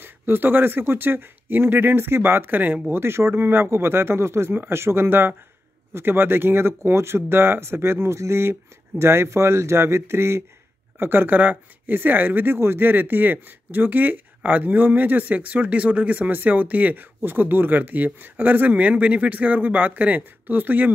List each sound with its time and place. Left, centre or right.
0.0 s speech: right
2.9 s speech: right